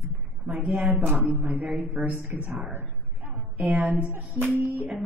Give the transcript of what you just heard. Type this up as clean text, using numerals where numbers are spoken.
My dad bought me my very first guitar, and he and